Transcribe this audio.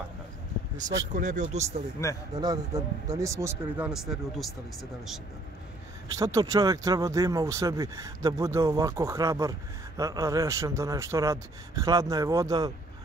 I svakako ne bi odustali. Ne. Da nismo uspeli danas, ne bi odustali sa današnjeg dana. Šta to čovjek treba da ima u sebi da bude ovako hrabar, rešen da nešto radi? Hladna je voda.